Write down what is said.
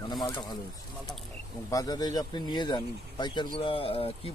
মানে মালটা ভালো হয়েছে। মালটা ভালো। এবং বাজারে যে আপনি নিয়ে যান, পাইকারগুলা কি?